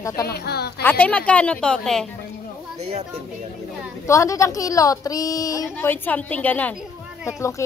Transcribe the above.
Tatanong. Ate, magkano to, te? 200 ang kilo, 3 point something ganan. 3 kilo.